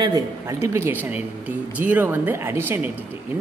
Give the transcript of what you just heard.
அது multiplication identity, 0 வந்து addition identity.